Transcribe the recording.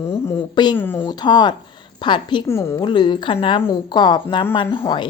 หมูปิ้ง หมูทอด ผัดพริกหมู หรือคะน้าหมูกรอบน้ำมันหอย